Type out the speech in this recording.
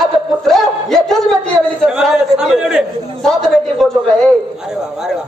पुत्र, एकच बेटी हवेली छ, सात बेटी, सात बेटी कोचो काय? अरे वा, अरे वा।